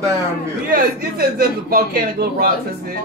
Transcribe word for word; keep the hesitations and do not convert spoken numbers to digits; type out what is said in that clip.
Down here. Yeah, it says there's a volcanic little rocks. That's it.